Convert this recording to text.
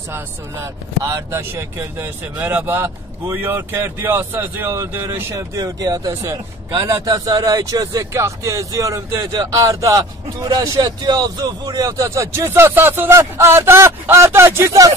Sansürler Arda şekildesi merhaba. Bu Yorker diyor sözü öldürüşüm diyor ki atası. Galatasaray çözü kalktı izliyorum dedi Arda. Turaşet diyor vuruyor ceza sahasına Arda ceza.